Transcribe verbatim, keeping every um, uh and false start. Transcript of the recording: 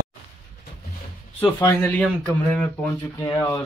सो finally हम कमरे में पहुंच चुके हैं और।